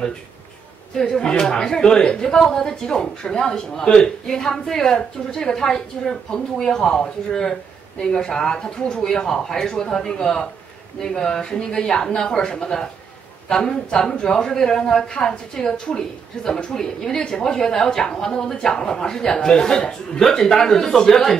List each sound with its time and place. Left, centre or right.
1.0 s speech: centre